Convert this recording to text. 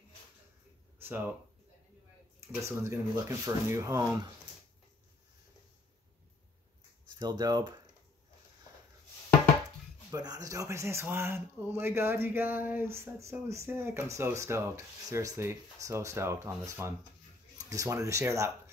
So this one's gonna be looking for a new home. Still dope, but not as dope as this one. Oh my God, you guys, that's so sick. I'm so stoked. Seriously, so stoked on this one. Just wanted to share that.